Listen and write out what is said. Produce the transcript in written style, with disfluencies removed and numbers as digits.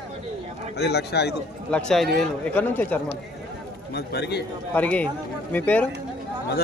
అది 1,05,000. 1,05,000. ఎక్కడి నుంచి వచ్చారు మనం? మాది పరిగి. పరిగి. మీ పేరు?